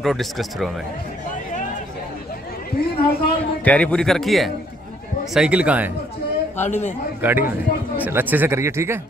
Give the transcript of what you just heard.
Discus throw में तैयारी पूरी कर रखी है? साइकिल कहाँ है? गाड़ी में। गाड़ी में। चल अच्छे से करिए, ठीक है।